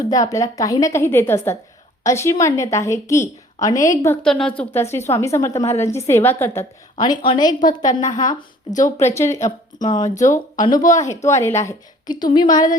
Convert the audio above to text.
सुद्धा आपल्याला काही ना काही देत असतात. अशी मान्यता आहे की अनेक भक्त न चुकता श्री स्वामी समर्थ महाराजांची सेवा करतात आणि अनेक भक्तांना हा जो अनुभव आहे तो आलेला आहे की तुम्ही महाराजांची.